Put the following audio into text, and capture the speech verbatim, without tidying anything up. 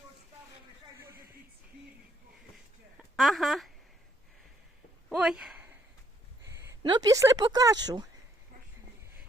Ага. Ой. Ну, пішли по кашу.